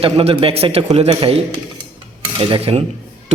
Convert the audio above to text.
আপনাদের ব্যাক সাইডটা খুলে দেখাই, এই দেখেন।